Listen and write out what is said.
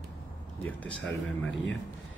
Dios te salve María,